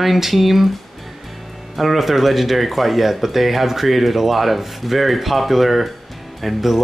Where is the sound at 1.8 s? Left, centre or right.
Centre.